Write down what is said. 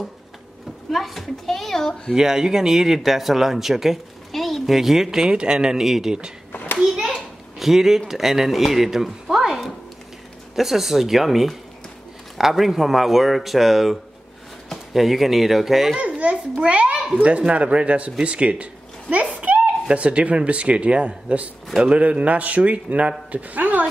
Mashed potato. Yeah, you can eat it. That's a lunch, okay? You heat it and then eat it. Heat it? Heat it and then eat it. Why? This is yummy. I bring from my work, so yeah, you can eat, okay? What is this, bread? That's not a bread, that's a biscuit. Biscuit? That's a different biscuit, yeah. That's a little not sweet, not...